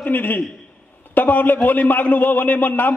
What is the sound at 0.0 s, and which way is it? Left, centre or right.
A man's voice, left.